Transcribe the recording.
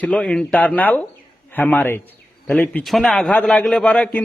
ছিল internal haemorrhage. তাহলে পিছনে আঘাত লাগলে পারে।